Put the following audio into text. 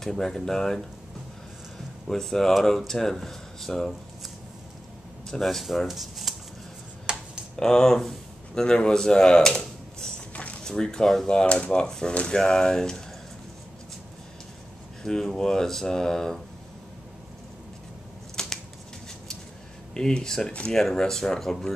Came back at 9 with auto 10. So it's a nice card. Then there was a 3-card lot I bought from a guy who was he said he had a restaurant called Brew.